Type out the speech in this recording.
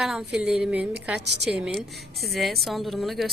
Karanfillerimin, birkaç çiçeğimin size son durumunu göstereyim.